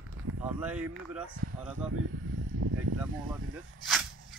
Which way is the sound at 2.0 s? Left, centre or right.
Right.